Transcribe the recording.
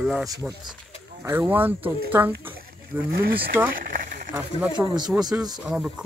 Last month. I want to thank the Minister of Natural Resources, Honorable.